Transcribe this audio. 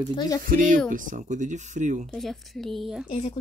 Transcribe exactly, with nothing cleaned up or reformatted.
Coisa de frio, pessoal. Coisa de frio. Coisa fria. Esse é.